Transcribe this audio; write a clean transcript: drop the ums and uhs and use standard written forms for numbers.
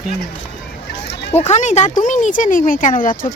ওখানেই তুমি নিচে নেমে কেন যাচ্ছ?